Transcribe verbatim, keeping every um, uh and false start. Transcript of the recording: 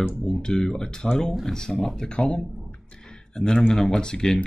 We'll do a total and sum up the column. And then I'm going to once again